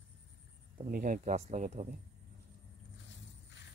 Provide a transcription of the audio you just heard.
তার মানে এখানে গাছ লাগাতে হবে।